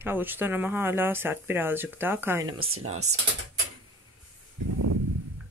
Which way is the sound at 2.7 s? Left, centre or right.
Right.